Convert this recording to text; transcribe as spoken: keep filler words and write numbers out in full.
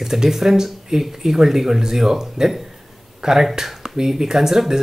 If the difference equal to equal to zero, then correct, we, we consider this.